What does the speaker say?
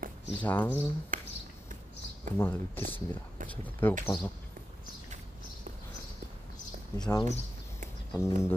이상 그만 읽겠습니다. 저도 배고파서. 이상 남님들.